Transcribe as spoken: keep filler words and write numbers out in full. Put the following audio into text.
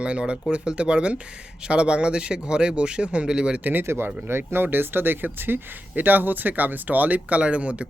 Online order করে ফেলতে পারবেন। সারা বাংলাদেশে ঘরে বসে হোম ডেলিভারিতে নিতে পারবেন। রাইট now ড্রেসটা দেখেছি, এটা হচ্ছে কামিজটা অলিভ কালারের মধ্যে।